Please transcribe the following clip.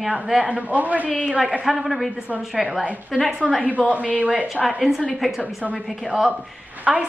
Out of it, and I'm already like, I kind of want to read this one straight away. The next one that he bought me, which I instantly picked up, you saw me pick it up, I